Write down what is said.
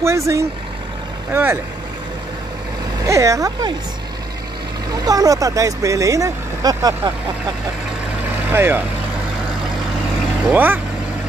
Coisa, hein? Aí, olha. É, rapaz. Vamos dar uma nota 10 pra ele aí, né? Aí, ó. Ó.